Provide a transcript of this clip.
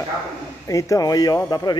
Então, aí, ó, dá pra ver.